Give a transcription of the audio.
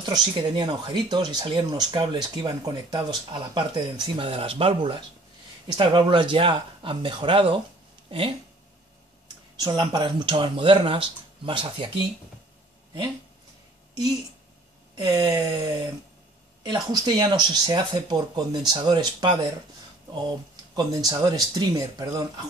Otros sí que tenían agujeritos y salían unos cables que iban conectados a la parte de encima de las válvulas. Estas válvulas ya han mejorado, ¿eh? Son lámparas mucho más modernas, más hacia aquí, ¿eh? Y el ajuste ya no se hace por condensadores Pader o condensadores trimmer, perdón,